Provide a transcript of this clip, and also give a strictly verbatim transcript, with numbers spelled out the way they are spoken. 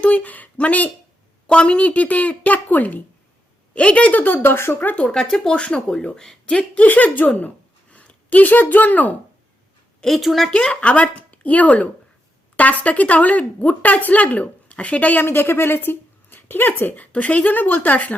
তুই মানে কমিউনিটিতে ট্যাগ করলি? এইটাই তো তোর দর্শকরা তোর কাছে প্রশ্ন করলো যে কিসের জন্য, কিসের জন্য এই চুনাকে আবার ইয়ে হলো, টাচটা কি তাহলে গুড টাচ লাগলো? আর সেটাই আমি দেখে ফেলেছি, ঠিক আছে? তো সেই জন্য বলতে আসলাম।